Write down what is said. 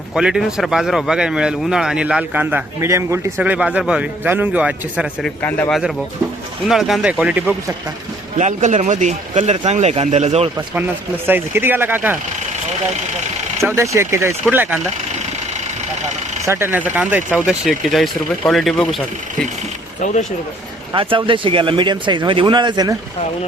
क्वालिटीनुसार बाजारभाव बघायला मिळेल. उन्हाळा आणि लाल कांदा, मीडियम गोल्टी सगळे बाजारभाव आहे. जाणून घेऊ आजचे सरासरी कांदा बाजारभाव. उन्हाळा कांदा आहे, क्वालिटी बघू शकता. लाल कलरमध्ये कलर चांगला आहे कांद्याला, जवळपास 50+ साईज. किती गेला काका? 1441. कुठला आहे कांदा? सटाण्याचा कांदा आहे, 1441 रुपये. क्वालिटी बघू शकता. ठीक. 1400 रुपये. हा 1400 गेला, मीडियम साईजमध्ये. उन्हाळाच आहे ना? हा.